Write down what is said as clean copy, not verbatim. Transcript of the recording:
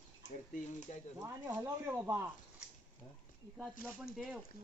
करते मी काय करू? आणि हलव रे बाबा, इकडा तुला पण ठेव.